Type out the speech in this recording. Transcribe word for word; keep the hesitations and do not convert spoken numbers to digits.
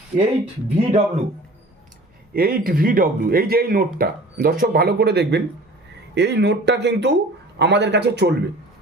Eight V W, eight V W, এই যে এই নোটটা দর্শক ভালো করে দেখবেন, এই নোটটা কিন্তু আমাদের কাছে চলবে।